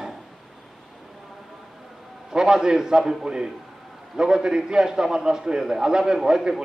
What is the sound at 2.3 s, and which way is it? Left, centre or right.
A man's voice, centre.